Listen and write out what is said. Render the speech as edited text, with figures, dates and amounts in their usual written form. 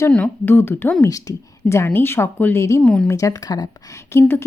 জন্য দুটো মিষ্টি। জানি সকলেরই মন মেজাজ খারাপ, কিন্তু কি।